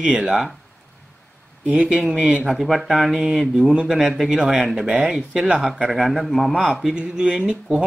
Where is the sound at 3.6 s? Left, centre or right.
Centre.